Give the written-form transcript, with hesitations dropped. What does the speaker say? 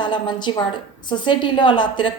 చాలా మంచివాడు. సొసైటీలో అలా.